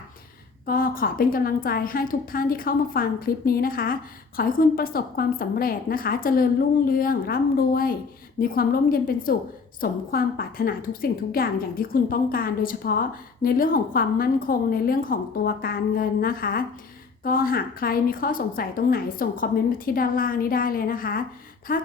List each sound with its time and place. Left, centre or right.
0.6 s a woman's voice: left